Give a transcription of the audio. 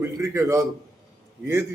మిలిటరీకే కాదు, ఏది.